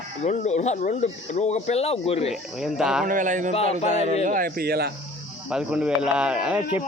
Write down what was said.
రెండు రెండు, ఒక పిల్ల, ఒక గొర్రె. ఎంత? 11,500 11,000. 11,000. చెప్పి.